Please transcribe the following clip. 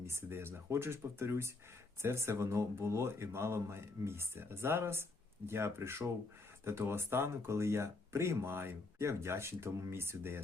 Місце, де я знаходжусь, повторюсь, це все воно було і мало місце. Зараз я прийшов до того стану, коли я приймаю, я вдячний тому місцю, де я.